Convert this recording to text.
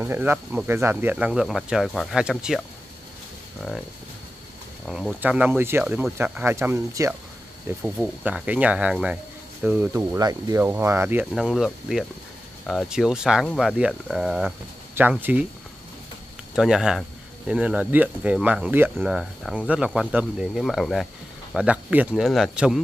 Sẽ lắp một cái dàn điện năng lượng mặt trời khoảng 200 triệu. Đấy, khoảng 150 triệu đến 200 triệu để phục vụ cả cái nhà hàng này, từ tủ lạnh, điều hòa, điện năng lượng, điện chiếu sáng và điện trang trí cho nhà hàng. Thế nên là điện, về mảng điện là Thắng rất là quan tâm đến cái mảng này, và đặc biệt nữa là chống.